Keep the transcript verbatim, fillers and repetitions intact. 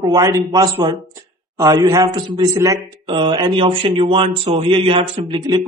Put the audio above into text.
Providing password, uh, you have to simply select uh, any option you want. So here you have to simply click.